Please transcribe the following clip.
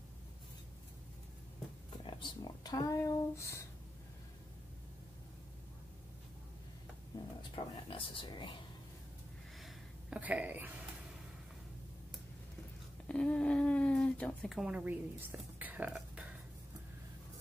Grab some more tiles. No, that's probably not necessary. Okay. I don't think I want to reuse the cup.